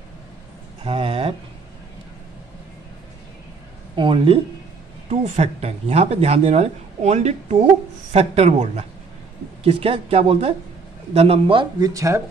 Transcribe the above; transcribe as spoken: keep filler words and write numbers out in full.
have only two factor. यहाँ पे ध्यान देने वाले, only two factor बोल रहा है। किसके क्या बोलते हैं? The number which have.